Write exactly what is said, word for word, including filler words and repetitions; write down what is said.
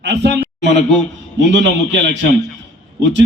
అస్సాం. మనకు ముందున్న ముఖ్య లక్ష్యం. ఉచిత.